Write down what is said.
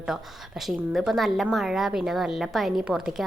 കേട്ടോ. പക്ഷേ ഇന്നിപ്പോൾ നല്ല മഴ, പിന്നെ നല്ല പനി, പുറത്തേക്ക്.